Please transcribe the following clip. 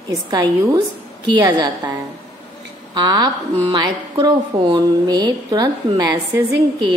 इसका यूज किया जाता है। आप माइक्रोफोन में तुरंत मैसेजिंग के